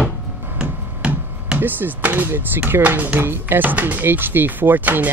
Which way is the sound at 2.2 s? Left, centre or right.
Right.